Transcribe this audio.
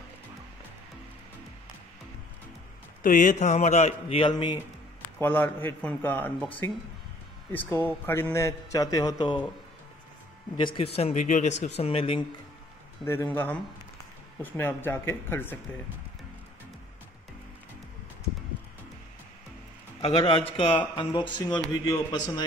तो ये था हमारा Realme collar headphone का अनबॉक्सिंग। इसको ख़रीदने चाहते हो तो वीडियो डिस्क्रिप्शन में लिंक दे दूंगा हम, उसमें आप जाके खरीद सकते हैं। अगर आज का अनबॉक्सिंग और वीडियो पसंद आए।